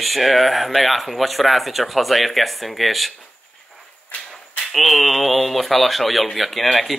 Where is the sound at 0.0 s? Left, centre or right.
Centre.